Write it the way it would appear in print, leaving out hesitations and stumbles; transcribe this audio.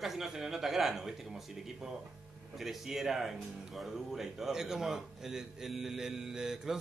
Casi no se le nota grano, ¿viste? Como si el equipo creciera en gordura y todo. Es como no. El clon.